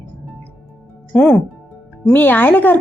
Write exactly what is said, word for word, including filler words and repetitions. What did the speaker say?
మీ ఆయనగారు.